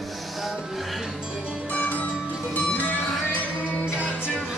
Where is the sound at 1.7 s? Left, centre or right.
Left.